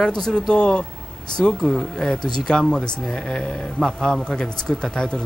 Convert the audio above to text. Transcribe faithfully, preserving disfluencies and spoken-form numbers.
々とするとすごく、えー、と時間もですね、えーまあ、パワーもかけて作ったタイトル。